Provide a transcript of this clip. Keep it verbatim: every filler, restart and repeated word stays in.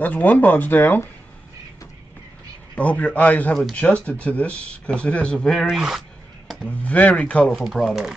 That's one box down. I hope your eyes have adjusted to this, 'cause it is a very, very colorful product.